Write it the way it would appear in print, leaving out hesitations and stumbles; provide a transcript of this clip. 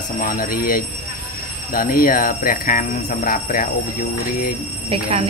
សមណរាជដល់នេះព្រះខ័នសម្រាប់ព្រះឧបយូរាជ។ ព្រះខ័ន។